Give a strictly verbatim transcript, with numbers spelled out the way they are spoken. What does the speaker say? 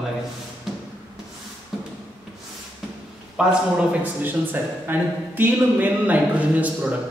लागेल. पाच मोड ऑफ एक्सक्रिशन्स आहेत आणि तीन main nitrogenous product.